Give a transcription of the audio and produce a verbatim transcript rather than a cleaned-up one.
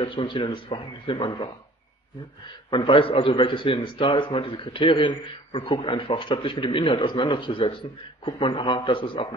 Hindernis vorhanden, das nimmt man wahr. Man weiß also, welches Hindernis da ist, man hat diese Kriterien und guckt einfach, statt sich mit dem Inhalt auseinanderzusetzen, guckt man, aha, das ist